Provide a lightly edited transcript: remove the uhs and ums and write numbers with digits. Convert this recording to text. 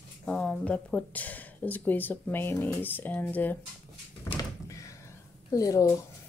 I put a squeeze of mayonnaise and a little.